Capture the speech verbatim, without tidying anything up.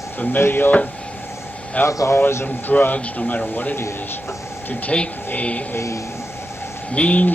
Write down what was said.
Familial, alcoholism, drugs, no matter what it is, to take a, a means.